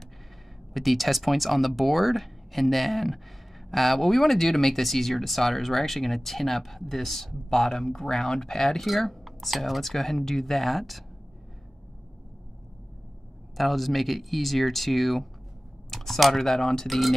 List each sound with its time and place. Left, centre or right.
0.7 s speech: centre
13.6 s speech: centre